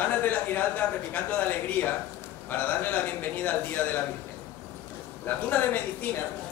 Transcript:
De la Giralda repicando de alegría para darle la bienvenida al Día de la Virgen. La tuna de medicina.